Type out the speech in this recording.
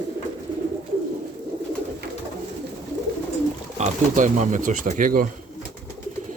A tutaj mamy coś takiego.